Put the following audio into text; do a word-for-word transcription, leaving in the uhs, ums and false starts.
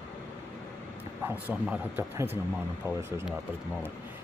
Also, I'm not hooked up to anything on mono and poly, so there's no output at the moment.